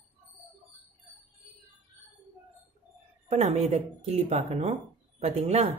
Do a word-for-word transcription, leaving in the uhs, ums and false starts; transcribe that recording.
இப்போ நம்ம இதை கிள்ளி பார்க்கணும். பார்த்தீங்களா?